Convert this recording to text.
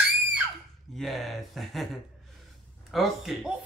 Yes. Okay.